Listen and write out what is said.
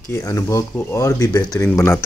के अनुभव को और भी बेहतरीन बनाता।